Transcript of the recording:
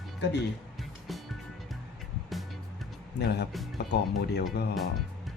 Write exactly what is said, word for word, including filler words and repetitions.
ก็ดี นี่แหละครับ ประกอบโมเดลก็